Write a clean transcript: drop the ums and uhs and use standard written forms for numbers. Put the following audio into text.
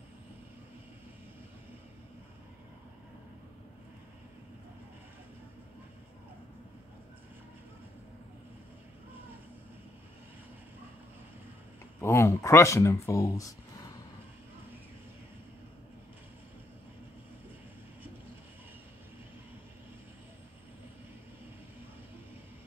Boom, crushing them fools.